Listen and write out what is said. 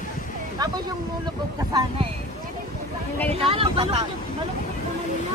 Tapos yung lulubog ka sana eh. Yung ganito. Kaya lang, baluktot naman niya.